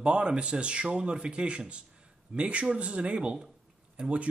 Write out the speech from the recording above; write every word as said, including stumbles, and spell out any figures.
Bottom, it says show notifications. Make sure this is enabled, and what you